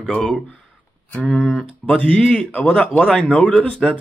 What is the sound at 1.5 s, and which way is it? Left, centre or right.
Speech, centre.